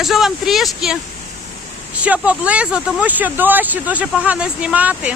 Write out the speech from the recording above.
Покажу вам трішки, що поблизу, тому що дощ і дуже погано знімати.